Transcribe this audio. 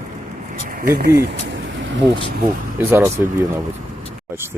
Відбій був, і зараз відбій, мабуть. Бачите.